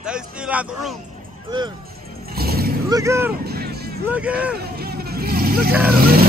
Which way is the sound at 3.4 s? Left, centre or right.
Right.